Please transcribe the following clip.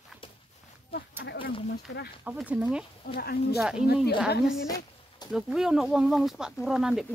Wah, arek orang nggo masker ah. Apa jenenge? Ora anyes. Enggak ini, enggak anyes. Lho kuwi ono wong-wong wis pak turunan ndek.